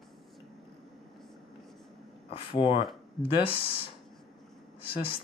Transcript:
For this system.